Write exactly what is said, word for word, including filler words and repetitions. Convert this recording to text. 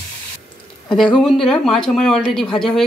আর দেখো বন্ধুরা, মাছ আমার অলরেডি ভাজা হয়ে।